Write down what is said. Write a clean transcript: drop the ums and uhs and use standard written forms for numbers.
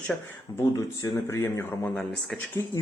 Будуть неприємні гормональні скачки. І